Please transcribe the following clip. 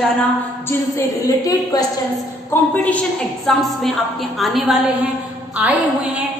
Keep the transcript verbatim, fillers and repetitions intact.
जाना, जिनसे related questions competition exams में आपके आने वाले हैं, आए हुए हैं।